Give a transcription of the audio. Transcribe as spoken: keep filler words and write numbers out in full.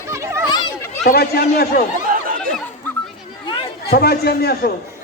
সবাই চেয়ার নিয়ে আসো, সবাই চেয়ার নিয়ে আসো।